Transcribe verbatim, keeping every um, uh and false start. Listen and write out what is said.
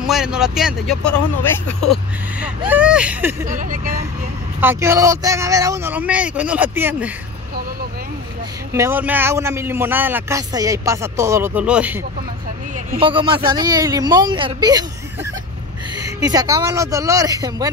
Muere, no lo atiende. Yo por eso no vengo. No, solo le quedan viendo. Aquí solo lo voltean a ver a uno los médicos y no lo atienden. Solo lo ven y ya. Mejor me hago una mi limonada en la casa y ahí pasa todos los dolores. Un poco manzanilla. Un poco manzanilla y limón hervido. Y se acaban los dolores. Bueno.